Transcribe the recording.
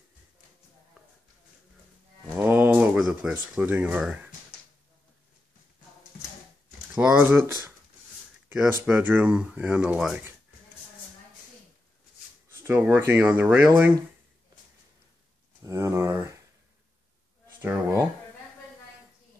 All over the place, including our closet, guest bedroom, and the like. Still working on the railing and our stairwell.